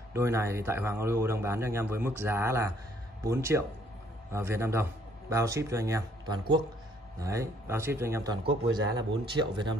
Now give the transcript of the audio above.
Đôi này thì tại Hoàng Audio đang bán cho anh em với mức giá là 4 triệu Việt Nam đồng, bao ship cho anh em toàn quốc. Đấy, bao ship cho anh em toàn quốc với giá là 4 triệu Việt Nam.